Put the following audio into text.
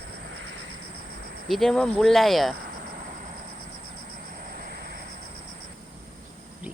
이름은 몰라요. 우리.